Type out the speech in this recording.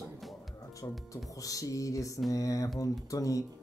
これはちょっと欲しいですね、本当に。